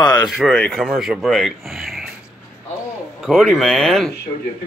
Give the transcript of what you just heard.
Pause for a commercial break. Oh. Cody, man.